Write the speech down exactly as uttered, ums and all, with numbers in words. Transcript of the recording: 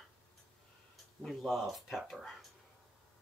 We love pepper.